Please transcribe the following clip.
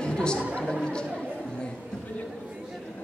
Byose bikoranye iki? Umwete.